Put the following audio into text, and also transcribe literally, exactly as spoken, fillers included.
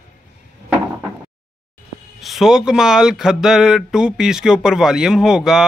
सौ कमाल खद्दर to piece के ऊपर वॉल्यूम होगा।